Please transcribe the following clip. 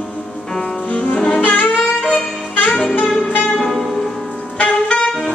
(no speech)